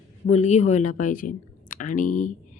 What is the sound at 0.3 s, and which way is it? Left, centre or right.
Speech, left.